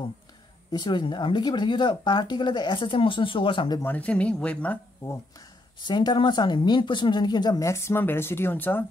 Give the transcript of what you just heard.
यसरी हामीले के भन्छ, यो त पार्टिकलले त SHM motion so गर्छ हामीले भनेको थियौँ नि वेभमा हो। सेन्टरमा छ भने मिन पोजिसनमा चाहिँ के हुन्छ? म्याक्सिमम भेलोसिटी हुन्छ।